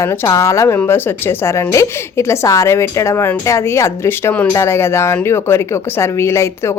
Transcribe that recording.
చాలా మెంబర్స్ వచ్చేసారండి. ఇట్లా సారే పెట్టడం అంటే అది అదృష్టం ఉండాలి కదా అండి. ఒకరికి ఒకసారి వీలైతే.